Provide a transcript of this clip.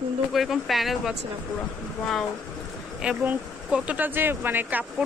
সুন্দর করে এরকম প্যানেল পাচ্ছেন পুরো, ওয়াও। এবং কতটা যে মানে কাপড়।